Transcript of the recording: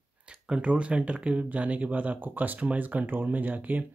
Control centre के जाने के बाद आपको कस्टमाइज कंट्रोल में जाके।